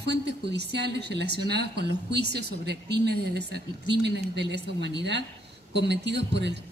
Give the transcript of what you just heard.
Fuentes judiciales relacionadas con los juicios sobre crímenes de lesa humanidad cometidos por el